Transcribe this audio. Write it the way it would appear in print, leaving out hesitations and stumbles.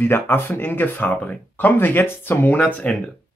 Wieder Affen in Gefahr bringen. Kommen wir jetzt zum Monatsende.